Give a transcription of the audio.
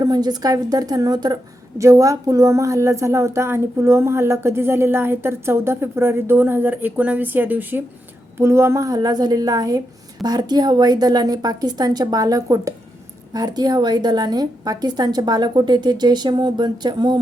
म्हणजेच काय विद्यार्थ्यांनो, तर जेव्हा पुलवामा हल्ला झाला होता आणि पुलवामा हल्ला कधी झालेला आहे, तर 14 फेब्रुवारी 2019 या दिवशी पुलवामा हल्ला झालेला आहे. भारतीय हवाई दलाने पाकिस्तानच्या बालाकोट येथे जैश ए मोहम्मदच्या.